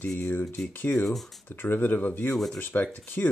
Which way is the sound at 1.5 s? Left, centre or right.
Left.